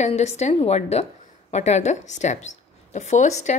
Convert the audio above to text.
Understand what are the steps. The first step.